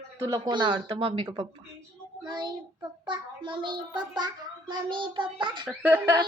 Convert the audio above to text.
तुला कोण आवडतं, मम्मी का पप्पा? Mummy papa, mummy papa, mummy papa.